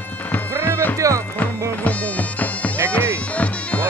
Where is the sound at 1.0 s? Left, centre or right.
Right.